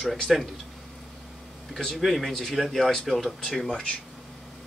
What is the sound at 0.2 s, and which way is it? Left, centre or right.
Speech, centre.